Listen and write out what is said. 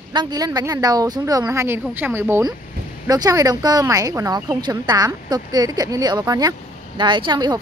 Đăng ký lăn bánh lần đầu xuống đường là 2014. Được trang bị động cơ máy của nó 0.8, cực kỳ tiết kiệm nhiên liệu bà con nhé. Đấy, trang bị hộp.